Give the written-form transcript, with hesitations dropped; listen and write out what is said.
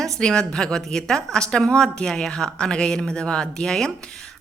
శ్రీమద్భగవద్గీత అష్టమో అధ్యాయ అనగా 8వ అధ్యాయం.